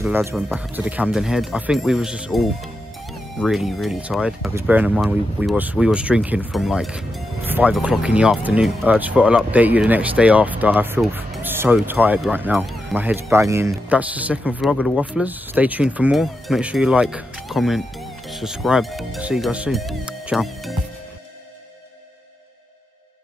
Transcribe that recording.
The lads went back up to the Camden Head. I think we was just all really, really tired. Because bearing in mind we was drinking from like 5 o'clock in the afternoon. I just thought I'll update you the next day after. I feel so tired right now. My head's banging. That's the second vlog of the Wafflers. Stay tuned for more. Make sure you like, comment, subscribe. See you guys soon. Ciao.